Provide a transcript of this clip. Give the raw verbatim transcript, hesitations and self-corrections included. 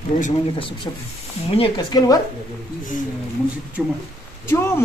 Provincia Muñecas, Muñecas, ¿qué lugar? Eh, municipio Chuma. Chuma.